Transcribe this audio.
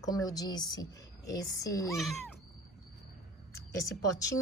Como eu disse, esse potinho.